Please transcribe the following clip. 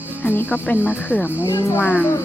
อันนี้ก็เป็นมะเขือม่วง